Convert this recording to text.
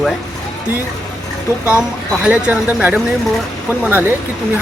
आहे. तो काम पाहिल्याच्या नंतर मॅडमने पण म्हणाले की तुम्ही.